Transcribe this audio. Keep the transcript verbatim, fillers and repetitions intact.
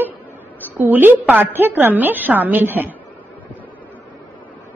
स्कूली पाठ्यक्रम में शामिल हैं।